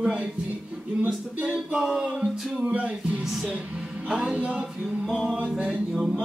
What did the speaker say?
Right feet. You must have been born with two right feet. Said, I love you more than your mother.